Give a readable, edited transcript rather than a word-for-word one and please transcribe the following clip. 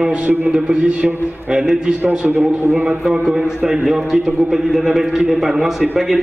En seconde position, à la nette distance, nous retrouvons maintenant Covenstein qui est en compagnie d'Annabelle qui n'est pas loin, c'est Baguette.